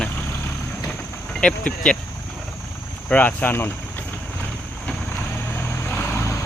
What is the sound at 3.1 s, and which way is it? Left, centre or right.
Speech, centre.